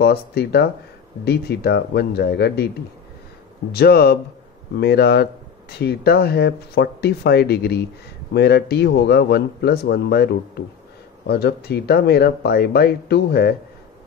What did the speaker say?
Cos theta d theta बन जाएगा dt। जब मेरा थीटा है 45 डिग्री, मेरा t होगा 1 plus 1 by root 2, और जब थीटा मेरा pi by 2 है।